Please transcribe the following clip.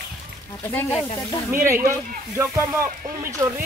Venga usted. Mire, yo como un michorrito.